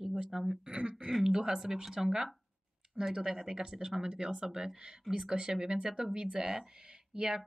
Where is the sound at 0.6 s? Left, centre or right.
Right.